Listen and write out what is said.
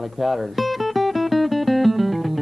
Patterns.